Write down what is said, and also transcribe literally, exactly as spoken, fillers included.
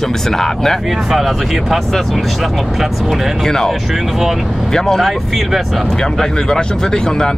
Schon ein bisschen hart, ne? Auf jeden Fall, also hier passt das und ich sag mal Platz ohne Ende. Genau. Sehr schön geworden. Wir haben auch live viel besser. Wir haben gleich eine Überraschung für dich und dann.